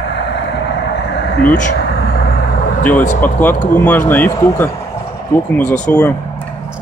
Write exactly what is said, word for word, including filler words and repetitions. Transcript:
Ключ. Делается подкладка бумажная, и втулка. Втулку мы засовываем.